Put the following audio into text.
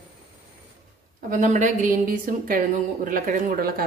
അപ്പം നമ്മുടെ ഗ്രീൻ പീസും കിഴങ്ങും ഉരുളക്കിഴങ്ങും കൂടെയുള്ള